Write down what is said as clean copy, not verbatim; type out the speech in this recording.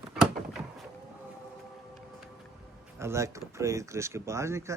Електропривід кришки багажника.